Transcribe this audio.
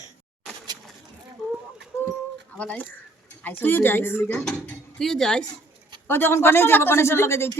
আবার আইস। তুইও যাইস, তুইও যাইস। ও যখন গণেশ যাবো, গণেশের লগে যাইতে।